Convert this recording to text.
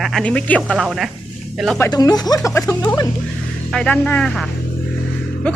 อันนี้ไม่เกี่ยวกับเรานะ เดี๋ยวเราไปตรงนู้นเราไปตรงนู้น ไปด้านหน้าค่ะ